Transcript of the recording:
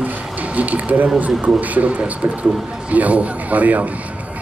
Díky kterému vzniklo široké spektrum jeho variant.